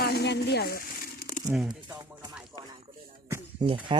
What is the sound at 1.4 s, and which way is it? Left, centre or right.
Speech, centre.